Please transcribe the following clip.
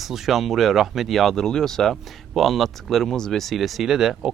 Nasıl şu an buraya rahmet yağdırılıyorsa bu anlattıklarımız vesilesiyle de o